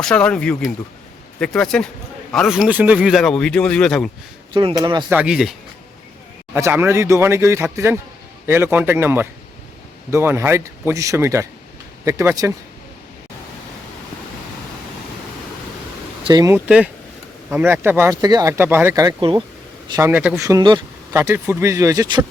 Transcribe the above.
অসাধারণ ভিউ কিন্তু দেখতে পাচ্ছেন। আরও সুন্দর সুন্দর ভিউ দেখাবো, ভিডিওর মধ্যে জুড়ে থাকুন। চলুন তাহলে আমরা আস্তে এগিয়ে যাই। আচ্ছা, আপনারা যদি দোভানে কেউ যদি থাকতে চান, এই হলো contact number. Dovan height 2500 metre, দেখতে পাচ্ছেন। সেই মুহূর্তে আমরা একটা পাহাড় থেকে আরেকটা পাহাড়ে কানেক্ট করব। সামনে একটা খুব সুন্দর কাঠের ফুটব্রিজ রয়েছে, ছোট্ট।